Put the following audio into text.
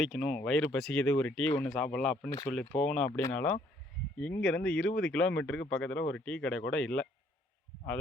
குடிக்கணும், வயிறு பசிக்குது, ஒரு டீ ஒன்று சாப்பிட்லாம் அப்படின்னு சொல்லி போகணும் அப்படின்னாலும் இங்கேருந்து 20 கிலோமீட்டருக்கு பக்கத்தில் ஒரு டீ கடை கூட இல்லை. அது.